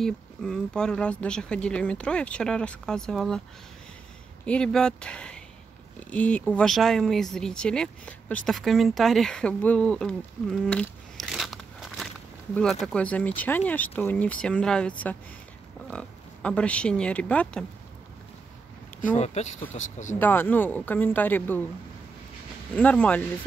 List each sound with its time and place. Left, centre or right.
0.0 s speech: centre
4.5 s speech: centre
19.1 s speech: left
20.2 s speech: centre
22.8 s speech: centre